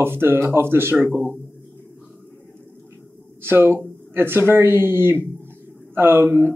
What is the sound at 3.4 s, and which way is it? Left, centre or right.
Speech, right.